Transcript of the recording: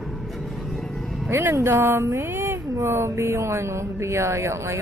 Ayun, ang dami. Grabe yung ano, biyaya ngayon.